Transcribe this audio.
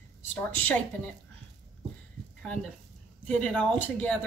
Start shaping it, trying to fit it all together.